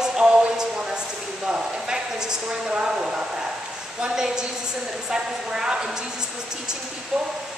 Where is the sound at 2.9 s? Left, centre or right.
Centre.